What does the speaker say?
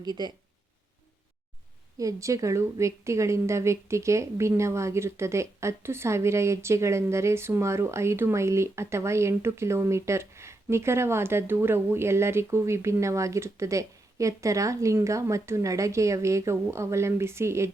ಹೆಜ್ಜೆಗಳು ವ್ಯಕ್ತಿಗಳಿಂದ ವ್ಯಕ್ತಿಗೆ ಭಿನ್ನವಾಗಿರುತ್ತದೆ. 10,000 ಹೆಜ್ಜೆಗಳೆಂದರೆ ಸುಮಾರು 5 ಮೈಲಿ ಅಥವಾ 8 ಕಿಲೋಮೀಟರ್. ನಿಖರವಾದ ದೂರವು ಎಲ್ಲರಿಗೂ ವಿಭಿನ್ನವಾಗಿರುತ್ತದೆ. ಎತ್ತರ, ಲಿಂಗ ಮತ್ತು ನಡಿಗೆಯ ವೇಗವು ಅವಲಂಬಿಸಿ.